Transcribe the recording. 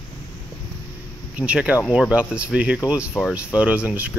You can check out more about this vehicle as far as photos and description.